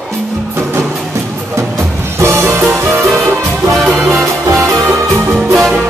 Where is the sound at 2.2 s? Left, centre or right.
Right.